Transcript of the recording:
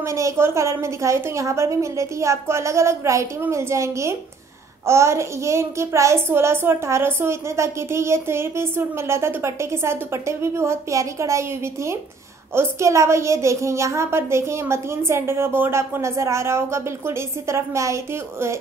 मैंने एक और कलर में दिखाई तो यहाँ पर भी मिल रही थी। ये आपको अलग अलग वैरायटी में मिल जाएंगी। और ये इनकी प्राइस 1600 1800 इतने तक की थी। ये 3 पीस सूट मिल रहा था दुपट्टे के साथ, दुपट्टे भी बहुत प्यारी कढ़ाई हुई थी। उसके अलावा ये देखें, यहाँ पर देखें, ये मतीन सेंटर का बोर्ड आपको नज़र आ रहा होगा। बिल्कुल इसी तरफ मैं आई थी।